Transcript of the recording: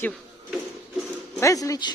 Безліч.